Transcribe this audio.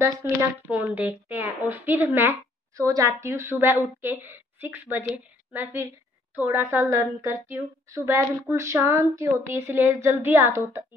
10 minute phone देखते हैं और फिर मैं सो जाती हूँ। सुबह उठ के 6 बजे मैं फिर थोड़ा सा लर्न करती हूँ। सुबह बिल्कुल शांति होती है, इसलिए जल्दी।